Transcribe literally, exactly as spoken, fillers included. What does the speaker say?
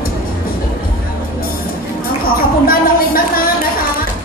ต้องขอขอบคุณบ้านน้องลิศมากๆนะคะ